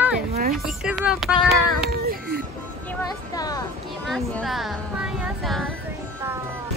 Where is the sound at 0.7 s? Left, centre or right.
Centre.